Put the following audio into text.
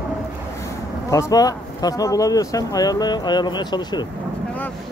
Tasma bulabilirsem ayarlamaya çalışırım. Tamam.